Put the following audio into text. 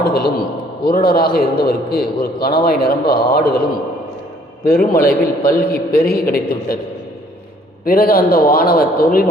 ஆடுகளும் குருடராக இருந்தவருக்கு ஒரு கணவாய் நிரம்ப ஆடுகளும் பெருமளவில் பல்கி பெருகி கிடைத்துவிட்டது. பிறகு அந்த வானவர் தொழிலின்.